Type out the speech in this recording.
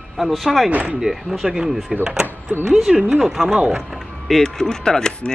社外のピンで申し訳ないんですけど、ちょっと22の球を、打ったらですね、